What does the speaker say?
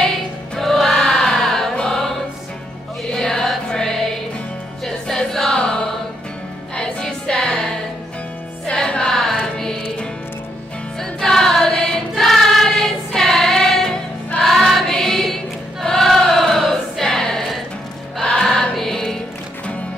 No, I won't be afraid. Just as long as you stand, stand by me. So darling, darling, stand by me. Oh, stand by me.